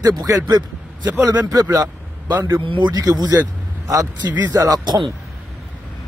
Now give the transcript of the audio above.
Pour quel peuple? C'est pas le même peuple là. Bande de maudits que vous êtes. Activistes à la con.